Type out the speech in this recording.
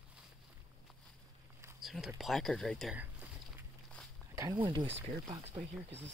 There's another placard right there. I kind of want to do a spirit box by here because this